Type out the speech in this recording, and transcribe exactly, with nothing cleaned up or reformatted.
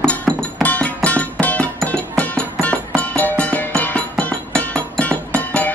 (no speech)